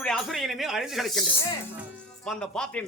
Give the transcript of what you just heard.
அசுர இனமே அழிந்து கிடக்கின்றது. வந்த பார்த்தேன்.